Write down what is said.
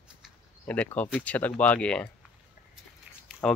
ये देखो पीछे तक बाग ही है। अब।